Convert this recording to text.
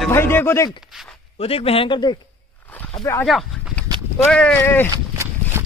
भाई देखो, देख वो देख भयंकर देख, अबे आजा ओए।